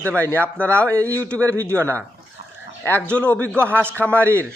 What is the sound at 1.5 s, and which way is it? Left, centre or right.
Speech, right.